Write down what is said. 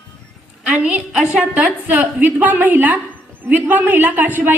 आणि अशातच विधवा महिला काशीबाई.